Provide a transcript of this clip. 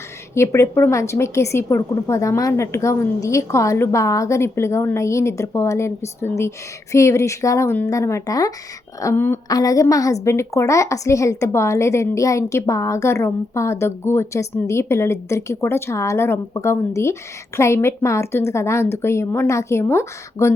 ఎప్పుడెప్పుడు మంచం ఎక్కేసి పడుకుని పోదామా అన్నట్టుగా ఉంది. కాళ్ళు బాగా నొప్పులుగా ఉన్నాయి, నిద్రపోవాలి అనిపిస్తుంది, ఫీవరిష్గా అలా ఉందనమాట. అలాగే మా హస్బెండ్కి కూడా అసలు హెల్త్ బాగాలేదండి. ఆయనకి బాగా రొంప దగ్గు వచ్చేస్తుంది. పిల్లలిద్దరికీ కూడా చాలా రొంపగా ఉంది. క్లైమేట్ మారుతుంది కదా, అందుకో ఏమో నాకేమో గొంతు.